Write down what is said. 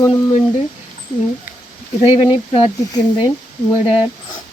என்று இறைவனை பிரார்த்திக்கின்றேன். உங்களோட.